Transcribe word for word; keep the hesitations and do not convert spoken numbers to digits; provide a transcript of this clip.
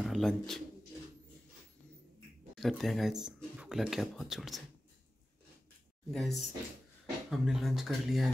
Lunch करते हैं guys, भूख लग गया बहुत जोर से। गाइस हमने लंच कर लिया है।